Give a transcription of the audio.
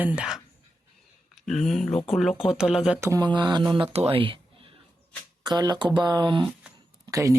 Loko-loko talaga tong mga ano na to ay. Kala ko ba kainin.